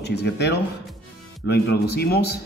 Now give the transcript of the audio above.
Chisguetero, lo introducimos.